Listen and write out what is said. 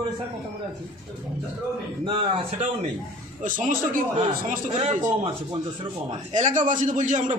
Sir কথা বলে আছে না, সেটাও নেই। সমস্ত কি সমস্ত করে দিয়েছে? কম আছে, 50-এরও কম আছে। এলাকাবাসী তো বলছে আমরা।